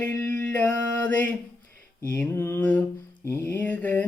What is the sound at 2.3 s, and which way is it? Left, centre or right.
Mantra, left.